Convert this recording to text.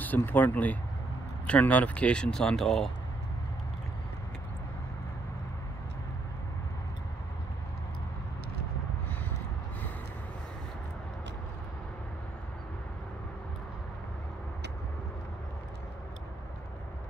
Importantly, turn notifications on to all.